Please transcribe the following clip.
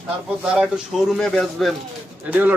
তারপর যারা একটু শোরুমে বেচবেন, এটি হলো।